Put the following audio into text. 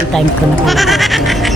Time ko na pala.